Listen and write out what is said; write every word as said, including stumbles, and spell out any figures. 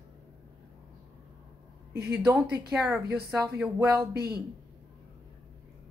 If you don't take care of yourself, your well-being.